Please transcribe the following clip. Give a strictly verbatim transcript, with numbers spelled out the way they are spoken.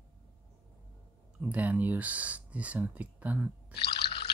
Then use disinfectant.